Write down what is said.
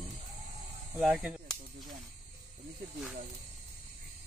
নিচে দিয়ে যাবে।